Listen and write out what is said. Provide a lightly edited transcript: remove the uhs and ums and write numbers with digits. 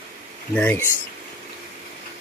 Nice.